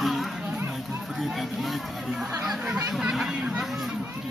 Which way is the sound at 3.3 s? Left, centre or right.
Centre.